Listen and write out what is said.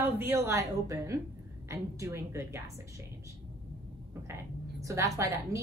Alveoli open and doing good gas exchange. Okay, so that's why that